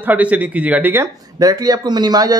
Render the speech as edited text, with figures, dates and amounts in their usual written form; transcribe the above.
Third setting कीजिएगा, ठीक है। डायरेक्टली आपको मिनिमाइज।